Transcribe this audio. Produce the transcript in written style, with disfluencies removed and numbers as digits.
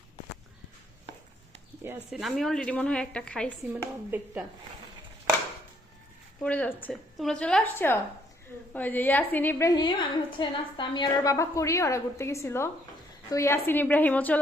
ইয়াসিন, আমি অলরেডি মনে হয় একটা খাইছি, মানে অর্ধেকটা পড়ে যাচ্ছে। তোমরা চলে আসছো? ওই যে ইয়াসিন ইব্রাহিম, আমি হচ্ছে নাস্তা আমি আর ওর বাবা করি, ওরা ঘুরতে গেছিল, তো ইয়াসিন ইব্রাহিমও চলে।